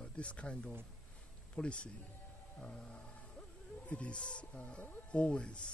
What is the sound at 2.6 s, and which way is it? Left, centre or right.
Wild animals, centre.